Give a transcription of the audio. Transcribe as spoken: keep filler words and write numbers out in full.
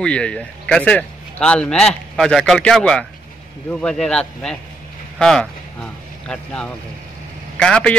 हुई है ये कैसे? काल में। अच्छा, कल क्या हुआ? दो बजे रात में। हाँ हाँ, घटना हो गई। कहाँ पे ये?